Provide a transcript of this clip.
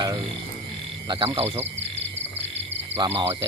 Là cắm câu xuống và mồi sẽ.